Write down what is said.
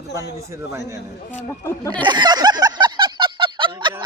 পানি দিছে তো পানি।